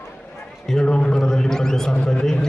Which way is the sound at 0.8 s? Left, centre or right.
Centre.